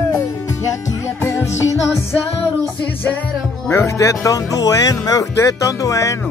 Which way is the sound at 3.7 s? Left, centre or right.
Left.